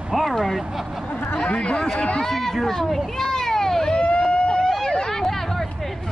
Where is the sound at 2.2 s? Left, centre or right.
Centre.